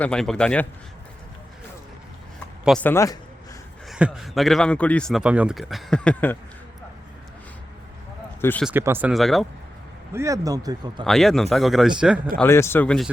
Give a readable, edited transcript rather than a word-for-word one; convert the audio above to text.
Panie Bogdanie? Po scenach? Nagrywamy kulisy na pamiątkę. To już wszystkie pan sceny zagrał? No jedną tylko tak. A jedną, tak? Ograliście? Ale jeszcze będziecie.